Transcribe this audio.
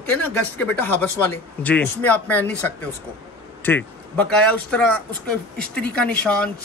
होते हैं ना अगस्त के बेटा हबस वाले जी, उसमें आप पहन नहीं सकते उसको। ठीक। बकाया उस तरह उसके स्त्री का निशान।